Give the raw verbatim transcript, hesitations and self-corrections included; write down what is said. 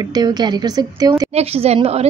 हुए कैरी कर सकते हो। नेक्स्ट डिजाइन में ऑरेंज।